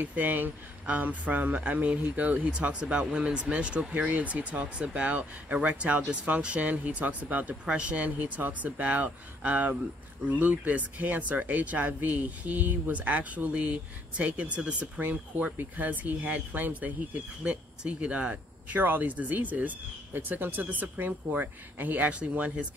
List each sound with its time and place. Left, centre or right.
0.0 s speech: right